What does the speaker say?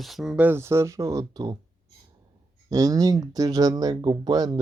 Jestem bez zarzutu. Ja nigdy żadnego błędu.